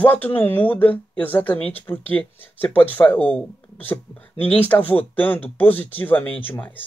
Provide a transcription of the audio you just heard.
Voto não muda exatamente porque você pode ninguém está votando positivamente mais.